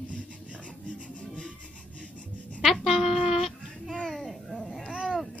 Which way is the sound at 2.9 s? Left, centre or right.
Centre.